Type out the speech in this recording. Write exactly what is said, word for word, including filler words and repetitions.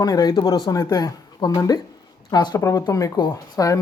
రైతు భరోసానైతే పొందండి. రాష్ట్ర ప్రభుత్వం మీకు సాయం.